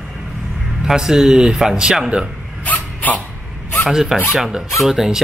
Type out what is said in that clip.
它是反向的，好，它是反向的，所以等一下。